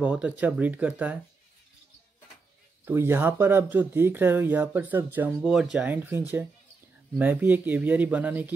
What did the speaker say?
बहुत अच्छा ब्रीड करता है। तो यहाँ पर आप जो देख रहे हो यहाँ पर सब जंबो और जायंट फिंच है। मैं भी एक एवियरी बनाने की।